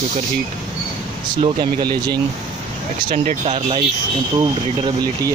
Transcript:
Quicker heat, slow chemical aging, extended tire life, improved treadability